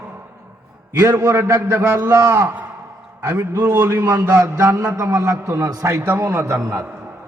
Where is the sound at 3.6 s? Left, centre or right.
Right.